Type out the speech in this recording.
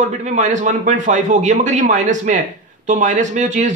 Orbit में -1.5 हो गया, मगर ये माइनस में है, तो माइनस में जो चीज़।